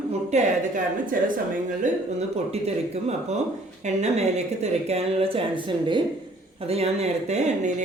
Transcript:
മുട്ടയായത് കാരണം ചില സമയങ്ങളിൽ ഒന്ന് പൊട്ടിത്തെറിക്കും. അപ്പോൾ എണ്ണ മേലേക്ക് തെറിക്കാനുള്ള ചാൻസ് ഉണ്ട്. അത് ഞാൻ നേരത്തെ എണ്ണയിലേക്ക്.